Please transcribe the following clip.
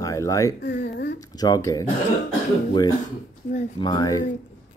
I like jogging with my